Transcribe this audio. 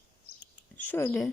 Şöyle.